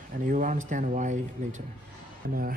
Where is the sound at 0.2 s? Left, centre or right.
Right.